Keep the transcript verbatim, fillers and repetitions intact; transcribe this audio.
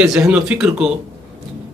ज़हन व फ़िक्र को।